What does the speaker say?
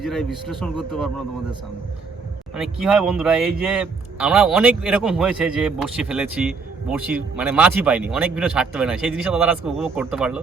নিজেরাই বিশ্লেষণ করতে পারবো না তোমাদের সামনে। মানে কি হয় বন্ধুরা, এই যে আমরা অনেক এরকম হয়েছে যে বড়শি ফেলেছি, বড়শি মানে মাছই পাইনি, অনেক ভিডিও ছাড়তে পারি না, সেই জিনিসটা দাদা আজকে উপভোগ করতে পারলো।